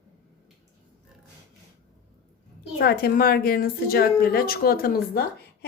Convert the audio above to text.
Zaten margarinin sıcaklığıyla çikolatamızla.